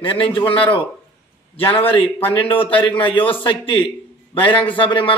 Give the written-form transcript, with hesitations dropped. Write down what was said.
నిర్ణయించుకున్నారో జనవరి 12వ తారీఖున యువశక్తి బహిరంగ సభని మనం.